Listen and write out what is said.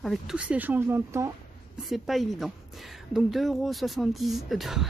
Avec tous ces changements de temps, c'est pas évident. Donc 2,70 €.